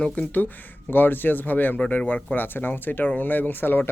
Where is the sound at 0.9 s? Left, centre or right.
Left.